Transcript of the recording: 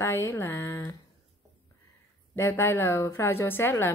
Tay là đeo tay là Frau Joseph là.